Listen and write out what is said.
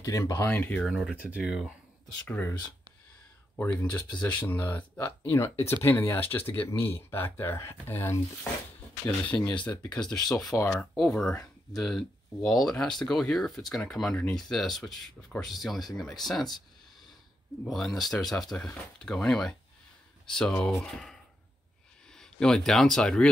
Get in behind here in order to do the screws, or even just position the, you know, it's a pain in the ass just to get me back there. And the other thing is that because they're so far over the wall that has to go here, if it's going to come underneath this, which of course is the only thing that makes sense, well, then the stairs have to go anyway. So the only downside really